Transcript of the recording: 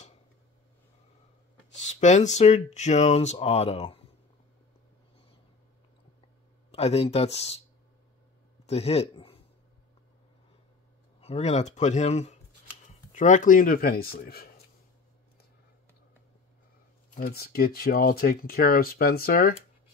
Spencer Jones auto. I think that's the hit. We're going to have to put him directly into a penny sleeve. Let's get you all taken care of, Spencer.